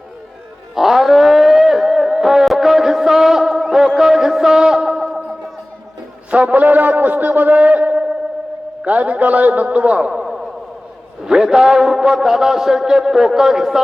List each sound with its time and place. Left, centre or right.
0.8 s a sound: centre
6.3 s a man's voice: right
11.2 s a man's voice: centre